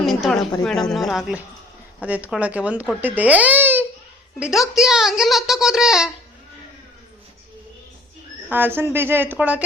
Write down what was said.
ನಿಂತೋಳೆ ಮೇಡಮ್ನವ್ರು ಆಗಲೇ ಅದು ಎತ್ಕೊಳ್ಳೋಕೆ ಒಂದು ಕೊಟ್ಟಿದ್ದೆ. ಏಯ್, ಬಿದ್ದೋಗ್ತೀಯಾ ಹಂಗೆಲ್ಲ ಹತ್ತಕ್ಕೋದ್ರೆ? ಹಲಸಿನ ಬೀಜ ಎತ್ಕೊಳ್ಳೋಕೆ.